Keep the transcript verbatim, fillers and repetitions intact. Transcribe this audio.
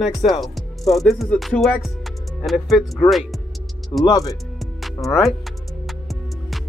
X L. So this is a two X and it fits great. Love it. All right.